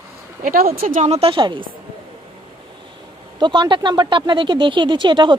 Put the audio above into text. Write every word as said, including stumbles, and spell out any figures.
এটা হচ্ছে জনতা শাড়িজ। তো কন্ট্যাক্ট নাম্বারটা আপনাদেরকে দেখিয়ে দিচ্ছি। এটা হচ্ছে।